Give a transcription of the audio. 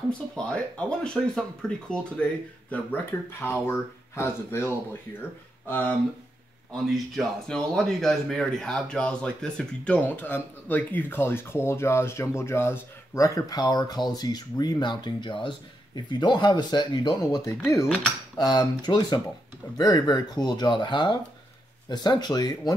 Supply. I want to show you something pretty cool today that Record Power has available here on these jaws. Now, a lot of you guys may already have jaws like this. If you don't, like you can call these coal jaws, jumbo jaws. Record Power calls these remounting jaws. If you don't have a set and you don't know what they do, it's really simple. A very, very cool jaw to have. Essentially, once